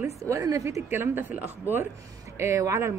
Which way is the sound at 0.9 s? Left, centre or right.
Right.